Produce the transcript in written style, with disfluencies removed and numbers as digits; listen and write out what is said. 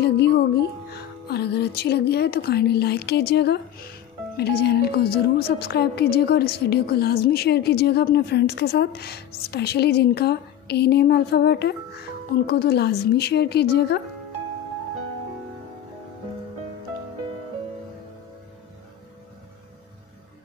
लगी होगी और अगर अच्छी लगी है तो काइंडली लाइक कीजिएगा, मेरे चैनल को ज़रूर सब्सक्राइब कीजिएगा और इस वीडियो को लाजमी शेयर कीजिएगा अपने फ्रेंड्स के साथ, स्पेशली जिनका ए नेम अल्फ़ाबेट है उनको तो लाजमी शेयर कीजिएगा।